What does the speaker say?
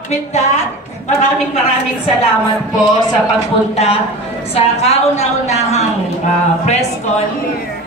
With that, maraming maraming salamat po sa pagpunta sa kauna-unahang press con.